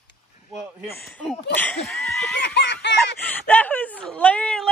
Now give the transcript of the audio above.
Well, him. That was Larry and